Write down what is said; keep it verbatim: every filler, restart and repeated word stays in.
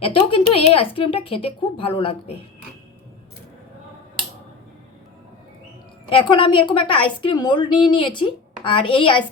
এতেও কিন্তু এই আইসক্রিমটা খেতে খুব ভালো লাগবে। এখন আমি এরকম একটা ice cream mould নিয়ে নিয়েছি, আর এই আইস।